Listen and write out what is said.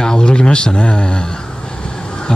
驚きましたね。